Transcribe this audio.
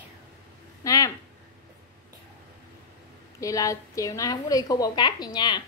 Nam. Vậy là chiều nay không có đi khu bầu cát gì nha.